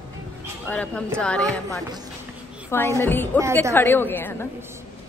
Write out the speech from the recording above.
और अब हम जा रहे हैं अपार्टमेंट। फाइनली उठ के खड़े हो गए हैं ना।